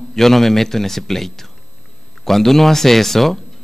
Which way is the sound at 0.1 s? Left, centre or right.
Centre.